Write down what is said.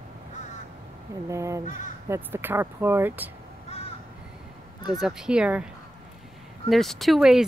And then that's the carport. It goes up here. And there's two ways